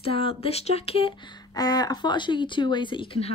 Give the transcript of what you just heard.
Style this jacket. I thought I'd show you two ways that you can